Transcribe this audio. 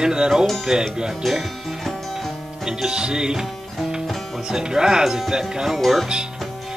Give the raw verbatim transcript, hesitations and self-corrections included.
End of that old peg right there and just see once that dries if that kind of works.